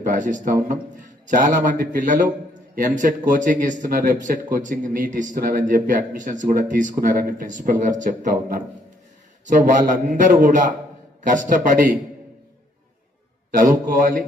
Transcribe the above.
ఆశిస్తా ఉన్నాం. చాలా మంది పిల్లలు ఎంసెట్ కోచింగ్ ఇస్తున్నారు, EAPCET coaching, neat ఇస్తున్నారని చెప్పి అడ్మిషన్స్ కూడా తీసుకున్నారని ప్రిన్సిపల్ గారు చెప్తా ఉన్నారు. సో వాళ్ళందరూ కూడా కష్టపడి చదువుకోవాలి.